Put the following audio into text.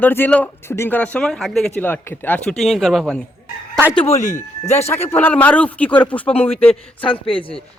ধরছিল শুটিং করার সময়, হাঁক গেছিল আট খেতে, আর শুটিং করবার পানি। তাই তো বলি যে শাকিব খান আর মারুফ কি করে পুষ্পা মুভিতে চান্স পেয়েছে।